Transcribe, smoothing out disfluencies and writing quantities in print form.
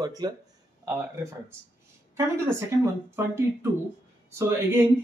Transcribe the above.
Particular reference. Coming to the second one, 22. So again,